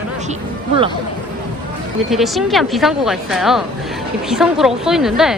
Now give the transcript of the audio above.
몰라. 여기 되게 신기한 비상구가 있어요. 이 비상구라고 써있는데.